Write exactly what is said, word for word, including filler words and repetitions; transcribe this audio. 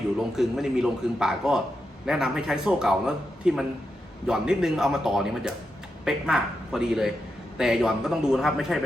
อยู่โรงกลึงไม่ได้มีโรงกลึงป่าก็แนะนำให้ใช้โซ่เก่าแล้วที่มันหย่อนนิดนึงเอามาต่อเนี่ยมันจะเป๊ะมากพอดีเลย แต่หย่อนก็ต้องดูนะครับไม่ใช่